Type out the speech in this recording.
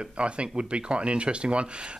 I think would be quite an interesting one.